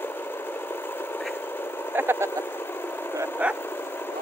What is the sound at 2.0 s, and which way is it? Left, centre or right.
Speech, right.